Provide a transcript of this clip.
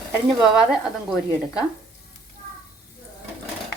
അരിഞ്ഞു പോവാതെ അതും കോരിയെടുക്കാം.